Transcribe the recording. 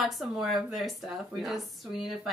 Watch some more of their stuff. We need to find.